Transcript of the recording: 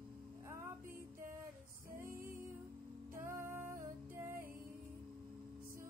I'll be there to save the day.